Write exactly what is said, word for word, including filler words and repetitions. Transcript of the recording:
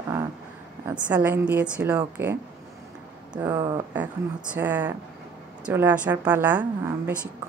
Saline দিয়েছিল ওকে। তো এখন হচ্ছে চলে আসার পালা, বেশিক্ষণ।